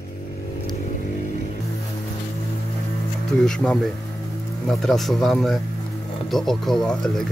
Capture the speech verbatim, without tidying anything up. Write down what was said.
Tu już mamy natrasowane dookoła elegancko.